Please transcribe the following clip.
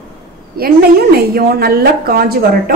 எண்ணெயும் நெய்யும் நல்லா காஞ்சி வரட்டும்.